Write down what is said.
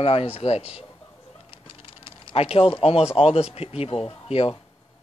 Use glitch. I killed almost all those people here.